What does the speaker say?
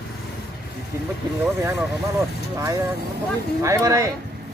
สิกินบ่กินก็บ่เป็นหยังดอก เอามาโลด หลาย มันบ่มี ขายบ่ได้